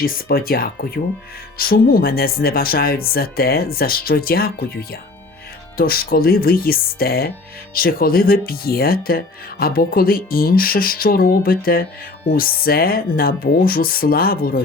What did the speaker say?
З подякою, чому мене зневажають за те, за що дякую я? Тож, коли ви їсте, чи коли ви п'єте, або коли інше що робите, усе на Божу славу.